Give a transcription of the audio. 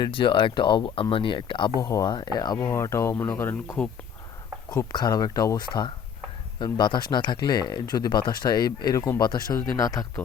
যে একটা মানে একটা আবহাওয়া, এই আবহাওয়াটাও মনে করেন খুব খুব খারাপ একটা অবস্থা। কারণ বাতাস না থাকলে, যদি বাতাসটা এরকম বাতাসটা যদি না থাকতো।